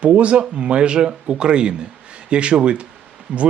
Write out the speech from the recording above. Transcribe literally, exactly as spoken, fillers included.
Поза межі України. Якщо ви